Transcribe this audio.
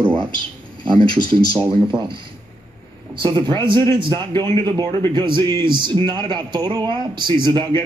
Ops. I'm interested in solving a problem. So the president's not going to the border because he's not about photo ops. He's about getting